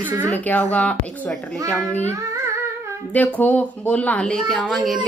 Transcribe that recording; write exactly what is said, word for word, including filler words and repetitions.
Shoes लेके आओगा, एक sweater लेके आऊंगी। देखो बोलना लेके आवांगे।